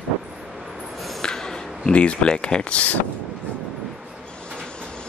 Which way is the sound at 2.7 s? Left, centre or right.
Left.